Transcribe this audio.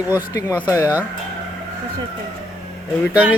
पौष्टिक मासा या. विटामिन.